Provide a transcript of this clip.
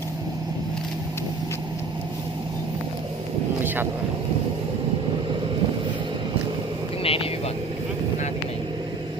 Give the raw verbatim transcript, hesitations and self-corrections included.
ไม่ชัดว่ะ ถึงไหนนี่พี่บอล หน้าถึงไหน?